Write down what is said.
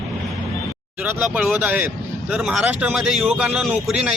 गुजरातला पळवत आहे, तर महाराष्ट्रामध्ये युवकांना नोकरी नाही.